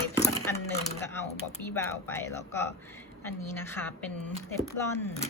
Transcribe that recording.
สักอันหนึ่งก็เอา Bobbi Brown ไป แล้วก็อันนี้นะคะเป็นเทฟลอน